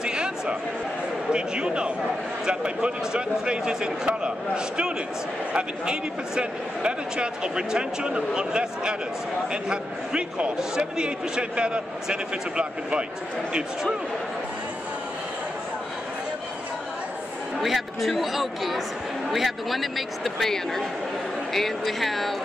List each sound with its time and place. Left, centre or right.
0.0 s a sound: centre
1.3 s a man's voice: centre
5.5 s a man's voice: centre
17.6 s speech: centre